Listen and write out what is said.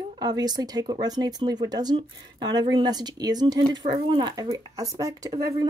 Obviously, take what resonates and leave what doesn't. Not every message is intended for everyone. Not every aspect of every